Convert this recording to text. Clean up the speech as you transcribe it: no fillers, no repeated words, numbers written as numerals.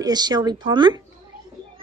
Is Shelby Palmer.